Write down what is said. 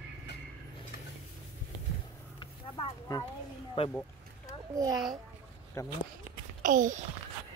Quay bộ. Dạ. Cầm nó. Ê.